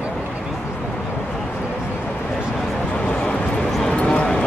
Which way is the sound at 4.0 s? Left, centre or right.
Left.